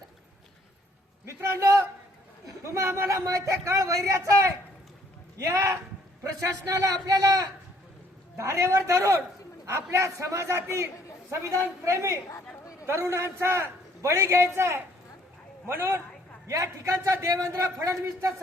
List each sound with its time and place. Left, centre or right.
1.2 s a sound: right
2.5 s speech: right
6.7 s speech: right
8.4 s a man's voice: right
16.5 s speech: right